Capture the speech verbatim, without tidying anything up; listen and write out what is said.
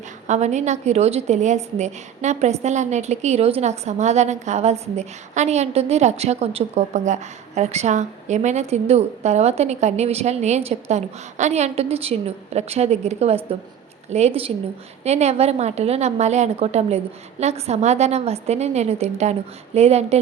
అవన్నీ నాకు ఈరోజు తెలియాల్సిందే. నా ప్రశ్నలన్నిటికీ ఈరోజు నాకు సమాధానం కావాల్సిందే అని అంటుంది రక్ష కొంచెం కోపంగా. రక్ష, ఏమైనా తిందు, తర్వాత నీకు అన్ని విషయాలు నేను చెప్తాను అని అంటుంది చిన్ను రక్ష దగ్గరికి వస్తూ. లేదు చిన్ను, నేను ఎవరి మాటలు నమ్మాలి అనుకోవటం లేదు. నాకు సమాధానం వస్తేనే నేను తింటాను, లేదంటే.